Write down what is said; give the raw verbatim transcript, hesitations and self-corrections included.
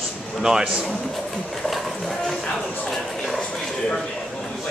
Nice.